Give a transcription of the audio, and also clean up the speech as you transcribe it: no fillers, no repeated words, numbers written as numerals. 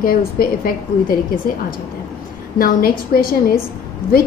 है उस पर इफेक्ट पूरी तरीके से आ जाता है। Now next question is, which